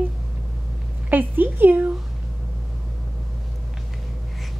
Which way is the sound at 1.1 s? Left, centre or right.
Right.